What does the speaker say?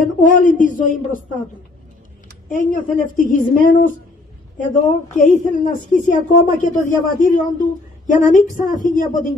Όλη τη ζωή μπροστά του. Ένιωθε ευτυχισμένος εδώ και ήθελε να σχίσει ακόμα και το διαβατήριό του για να μην ξαναφύγει από την.